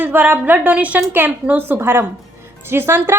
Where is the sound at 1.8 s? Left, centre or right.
Right.